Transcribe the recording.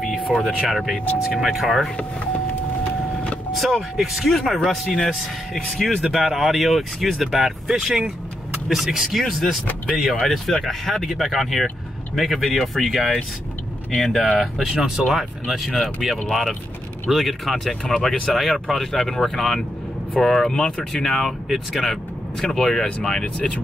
For the chatterbait. Let's get in my car. So excuse my rustiness, excuse the bad audio, excuse the bad fishing, just excuse this video. I just feel like I had to get back on here, make a video for you guys, and let you know I'm still alive, and let you know that we have a lot of really good content coming up. Like I said, I got a project I've been working on for a month or two now. It's gonna blow your guys' mind. It's